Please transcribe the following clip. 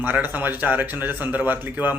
मराठा समाजाच्या आरक्षणाच्या संदर्भातली किंवा.